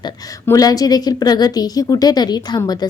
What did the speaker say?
मुलांची देखील प्रगती ही कुठेतरी थांबत.